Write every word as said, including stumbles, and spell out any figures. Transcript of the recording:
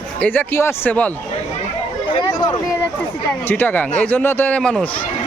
এই যা কি আসছে বল? চিটাগাং। এই জন্য তো এনে মানুষ।